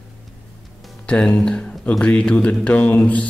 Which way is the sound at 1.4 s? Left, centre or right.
Centre.